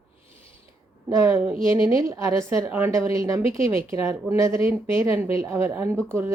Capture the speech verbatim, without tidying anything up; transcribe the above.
ஏனெனில் அரசர் ஆண்டவரில் நம்பிக்கை வைக்கிறார். உன்னதரின் பேரன்பில் அவர் அன்பு கூர்.